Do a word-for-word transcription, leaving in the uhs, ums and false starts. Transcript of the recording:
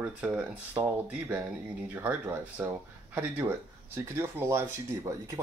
Order to install D ban, you need your hard drive. So how do you do it? So you could do it from a live C D, but you keep